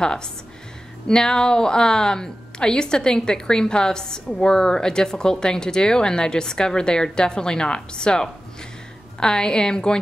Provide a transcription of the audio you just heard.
Puffs. Now, I used to think that cream puffs were a difficult thing to do, and I discovered they are definitely not. So I am going